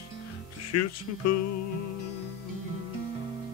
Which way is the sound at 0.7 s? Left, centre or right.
Left.